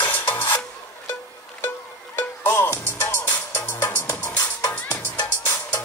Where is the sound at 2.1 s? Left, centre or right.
Left.